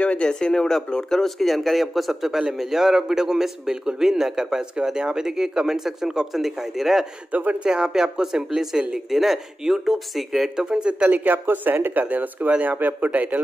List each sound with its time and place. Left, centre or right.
0.0 s speech: left
1.2 s a man's voice: centre
7.6 s a man's voice: right; by 10.5 s centre
10.5 s speech: centre
11.1 s speech: right